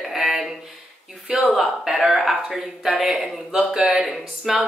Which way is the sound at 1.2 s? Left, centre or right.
Right.